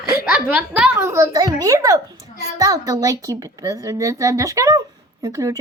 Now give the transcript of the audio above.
Звертаємо за це відео. Ставте лайки, підписуйтесь на наш канал. І ключ.